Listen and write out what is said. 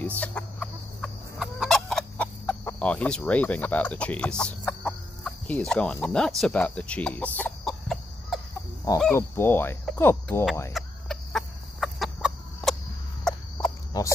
Oh, he's raving about the cheese. He is going nuts about the cheese. Oh, good boy. Good boy. Oh,